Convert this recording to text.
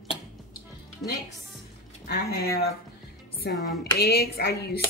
Next, I have some eggs. I use